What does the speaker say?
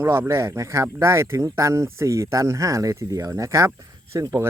รอบแรกนะครับ ได้ถึงตัน 4 ตัน 5 เลยทีเดียวนะครับ ซึ่งปก